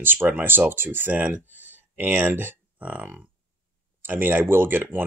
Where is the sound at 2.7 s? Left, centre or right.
Right.